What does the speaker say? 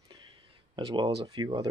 as well as a few other